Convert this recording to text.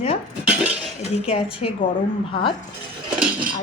এদিকে আছে গরম ভাত।